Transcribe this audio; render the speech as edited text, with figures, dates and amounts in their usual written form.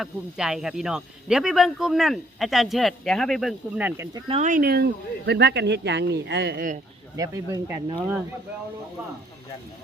คภูมิใจค่ะพี่น้อง เดี๋ยวไปเบิ่งกลุ่มนั่นอาจารย์เชิดเดี๋ยวให้ไปเบิ่งกลุ่มนั่นกันจักหน้อยหนึงเพิ่นพากันเฮ็ดหยังนี่เออเออเดี๋ยวไปเบิ่งกันเนาะ